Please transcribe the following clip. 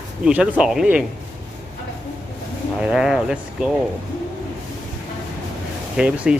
อยู่ชั้น2นี่เอง ไปแล้ว let's go KFC.